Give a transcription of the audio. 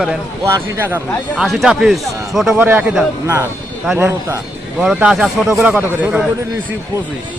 ও 80 টাকা piece. 80টা piece, ছোট বড় একই দাম? না। তাহলে? বড়টা। বড়টা আছে, আর ছোটগুলো কত করে? ছোটগুলি নিচি 25।